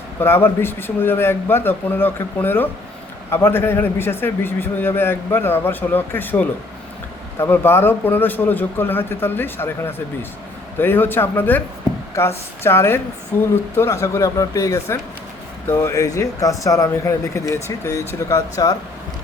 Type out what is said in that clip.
পর আবার 20 20-এর মধ্যে যাবে একবার, তারপর 15 অক্ষে 15, আবার দেখেন এখানে 20 আছে, 20 20-এর মধ্যে যাবে একবার, তারপর আবার 16 অক্ষে 16, তারপর 12 15 16 যোগ করলে হয় 43, আর এখানে আছে 20। তো এই হচ্ছে আপনাদের কাজ 4-এর ফুল উত্তর, আশা করি আপনারা পেয়ে গেছেন। তো এই যে কাজ 4 আমি এখানে লিখে দিয়েছি। তো এই ছিল কাজ 4।